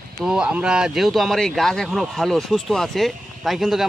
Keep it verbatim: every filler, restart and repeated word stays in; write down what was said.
তো আমরা যেহেতু আমার এই গাছ এখনও ভালো সুস্থ আছে, তাই কিন্তু।